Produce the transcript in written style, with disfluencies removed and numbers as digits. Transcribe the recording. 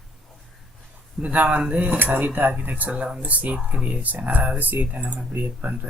இதுதான் வந்து ரெவிட் ஆர்கிடெக்சரில் வந்து ஷீட் கிரியேஷன், அதாவது ஷீட்டை நம்ம கிரியேட் பண்ணுறது.